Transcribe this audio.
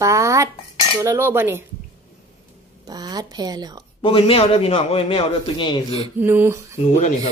ปาด ตัวละโลบ่นี่ ปาด แพ้แล้ว บ่เป็นแมวเด้อพี่น้อง บ่เป็นแมวเด้อ ตัวใหญ่ซื่อ หนู หนูเท่านี้ครับ